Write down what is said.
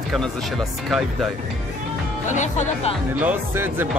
המתקן הזה של ה skydive. בוא נלך עוד הפעם. אני לא עושה את זה.